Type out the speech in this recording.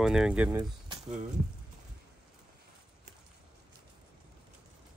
Go in there and give him his food.